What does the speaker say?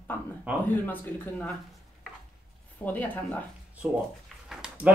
Och hur man skulle kunna få det att hända. Så.